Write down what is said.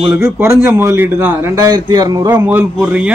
உங்களுக்கு குறைஞ்ச முதலீடு தான், 2200 ரூபா முதல் போடுறீங்க.